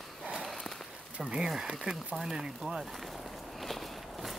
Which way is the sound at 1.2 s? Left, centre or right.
Centre.